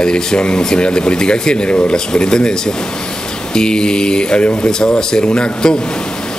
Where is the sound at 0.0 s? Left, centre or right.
Centre.